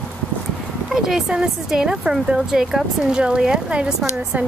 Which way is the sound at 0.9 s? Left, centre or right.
Centre.